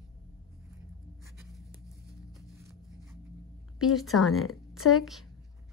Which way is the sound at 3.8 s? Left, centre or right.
Centre.